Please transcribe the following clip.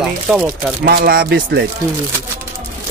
চমৎকার। মালা, ব্রেসলেট।